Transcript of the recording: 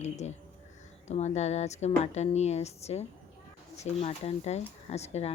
তোমার দাদা আজকে মাটন নিয়ে এসছে, সেই মাটনটাই আজকে।